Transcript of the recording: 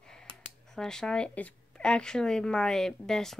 Flashlight. It's actually my best.